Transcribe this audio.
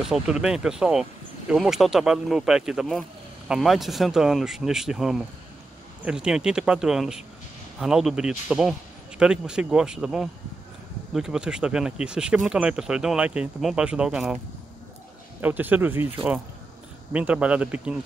Pessoal, tudo bem? Pessoal, eu vou mostrar o trabalho do meu pai aqui, tá bom? Há mais de 60 anos neste ramo. Ele tem 84 anos. Arnaldo Brito, tá bom? Espero que você goste, tá bom? Do que você está vendo aqui. Se inscreva no canal aí, pessoal. E dê um like aí, tá bom? Para ajudar o canal. É o terceiro vídeo, ó. Bem trabalhado, pequeno.